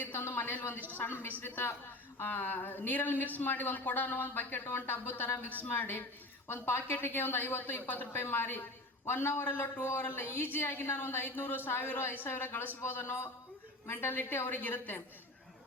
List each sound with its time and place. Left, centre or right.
0.1 s a woman's voice: left
6.5 s a woman's voice: left
10.0 s a woman's voice: left